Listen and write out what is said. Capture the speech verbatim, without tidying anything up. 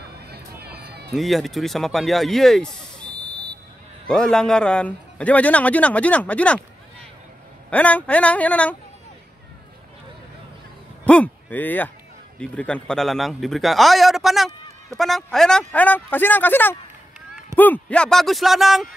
Iya, dicuri sama Pandia. Yes. Pelanggaran. Maju, maju nang, maju nang, maju nang, maju nang. Ayo nang, ayo nang, ayo nang. Boom. Iya. Diberikan kepada Lanang, diberikan. Ayo depan nang. Depan nang. Ayo nang, ayo nang. Kasih nang, kasih nang. Boom. Ya bagus Lanang.